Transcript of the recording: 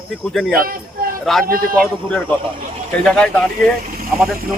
খুঁজে নিয়ে আসবে, রাজনীতি করা তো দূরের কথা। সেই জায়গায় দাঁড়িয়ে আমাদের তৃণমূল।